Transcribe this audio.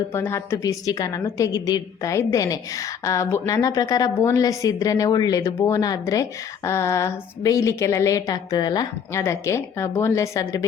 ಒಂದು 10 ಪೀಸ್ ಚಿಕನನ್ನು ತೆಗೆದಿಡ್ತಾ ಇದ್ದೇನೆ. ನನ್ನ ಪ್ರಕಾರ ಬೋನ್ಲೆಸ್ ಇದ್ರೇ ಒಳ್ಳೆಯದು. ಬೋನ್ ಆದರೆ ಬೇಯಲಿಕ್ಕೆಲ್ಲ ಲೇಟ್ ಆಗ್ತದಲ್ಲ, ಅದಕ್ಕೆ ಬೋನ್ಲೆಸ್ ಆದರೆ.